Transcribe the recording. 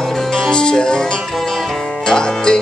This town. I think.